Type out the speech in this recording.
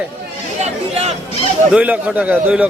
2 লক্ষ টাকা, 2 লক্ষ।